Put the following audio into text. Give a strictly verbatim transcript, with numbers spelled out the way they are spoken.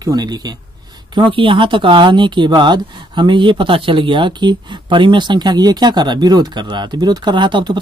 क्यों नहीं लिखे? क्योंकि यहाँ तक आने के बाद हमें ये पता चल गया कि परिमेय संख्या ये क्या कर रहा है, विरोध कर रहा है। तो विरोध कर रहा था, अब तो।